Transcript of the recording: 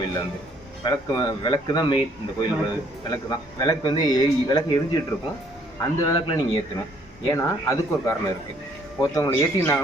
கோயிலில் வந்து விளக்கு தான் மெயின். இந்த கோயில் விளக்கு தான். விளக்கு வந்து விளக்கு எரிஞ்சிட்டு இருக்கும். அந்த விளக்குல நீங்கள் ஏற்றணும். ஏன்னா அதுக்கு ஒரு காரணம் இருக்குது. ஒருத்தவங்களை ஏற்றிருந்தாங்கன்னா.